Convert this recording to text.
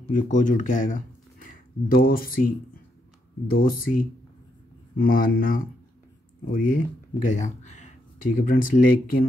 ये को जुड़ के आएगा, दो सी माना और ये गया। ठीक है फ्रेंड्स, लेकिन।